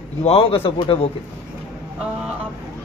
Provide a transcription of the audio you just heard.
युवाओं का सपोर्ट है वो कितना? आप।